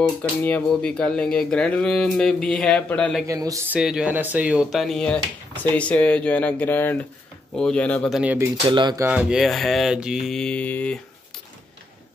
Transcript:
करनी है वो भी कर लेंगे। ग्राइंडर में भी है पड़ा, लेकिन उससे जो है ना सही होता नहीं है सही से जो है ना ग्राइंड। वो जो है ना पता नहीं अभी चला कहाँ गया है जी।